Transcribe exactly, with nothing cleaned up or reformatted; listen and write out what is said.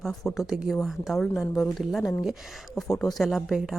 Photo ತೆಗೆಯುವ ಅಂತ. ಅವಳು ನಾನು ಬರುವುದಿಲ್ಲ, ನನಗೆ ಫೋಟೋಸ್ ಎಲ್ಲ ಬೇಡ.